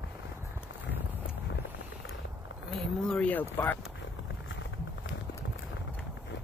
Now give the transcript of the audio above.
Memorial Park.